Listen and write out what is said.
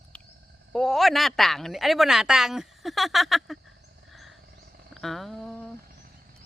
โอ้ หน้าต่าง อันนี้บ่หน้าต่าง อ้าว